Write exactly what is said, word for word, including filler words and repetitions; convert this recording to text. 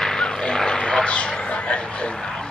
En, en die had nou, eigenlijk geen naam.